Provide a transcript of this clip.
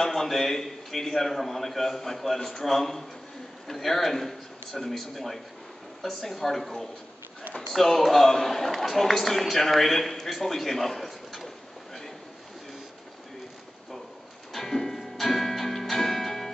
One day, Katie had her harmonica, Michael had his drum, and Aaron said to me something like, "Let's sing Heart of Gold." So, totally student generated. Here's what we came up with. Ready? 2, 3, 4.